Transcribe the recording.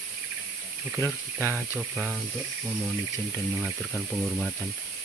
Oke lur, kita coba untuk memohon izin dan mengaturkan penghormatan.